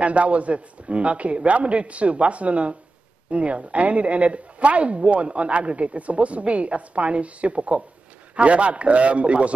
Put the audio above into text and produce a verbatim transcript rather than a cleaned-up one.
And that was it. Mm. Okay, Real Madrid two, Barcelona nil. And it ended five one on aggregate. It's supposed to be a Spanish Super Cup. How yeah, bad can um, it was.